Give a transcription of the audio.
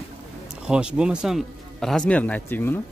Xo'sh, bo'lmasam razmerini aytdik buni.